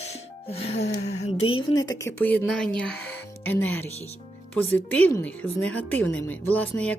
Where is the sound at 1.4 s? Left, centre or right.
Left.